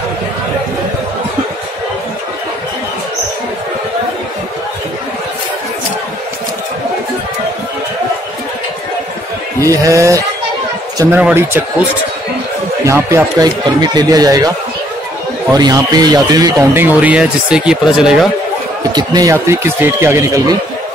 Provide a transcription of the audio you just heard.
ये है Chandanwadi check post. यहाँ पे आपका एक परमिट ले लिया जाएगा और यहाँ पे यात्रियों की काउंटिंग हो रही है, जिससे कि ये पता चलेगा कि कितने यात्री किस डेट के आगे निकल गए।